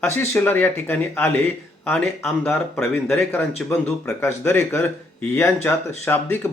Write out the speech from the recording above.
आशिष शेलार या ठिकाणी आले आणि आमदार प्रवीण दरेकरांचे बंधू प्रकाश दरेकर यांच्यात शाब्दिक.